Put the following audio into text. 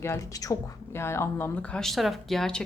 Geldi ki çok yani anlamlı. Karşı taraf gerçek.